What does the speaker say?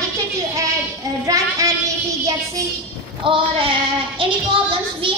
Addicted to a drug, and if we get sick or any problems, we